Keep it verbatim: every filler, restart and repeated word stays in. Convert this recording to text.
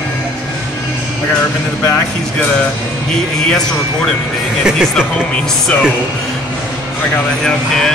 I got Irvin in the back. He's gonna he he has to record everything, and he's the homie, so I gotta have him.